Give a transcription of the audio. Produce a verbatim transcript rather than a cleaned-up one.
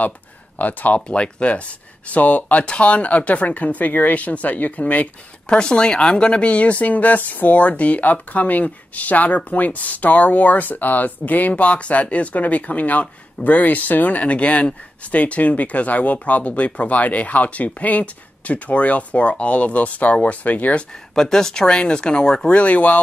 Up uh, top like this. So a ton of different configurations that you can make. Personally, I'm gonna be using this for the upcoming Shatterpoint Star Wars uh, game box that is gonna be coming out very soon. And again, stay tuned because I will probably provide a how to paint tutorial for all of those Star Wars figures. But this terrain is gonna work really well.